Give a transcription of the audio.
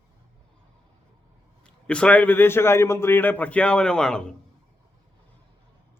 Israel വിദേശകാര്യമന്ത്രിയുടെ പ്രഖ്യാപനമാണത്.